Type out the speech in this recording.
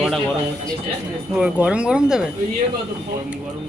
গরম হচ্ছে। ও গরম গরম দেবে? গরম গরম।